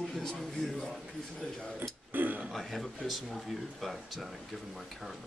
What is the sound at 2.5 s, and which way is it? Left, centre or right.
Speech, centre.